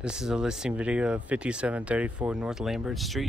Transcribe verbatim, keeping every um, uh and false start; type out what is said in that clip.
This is a listing video of fifty-seven thirty-four North Lambert Street.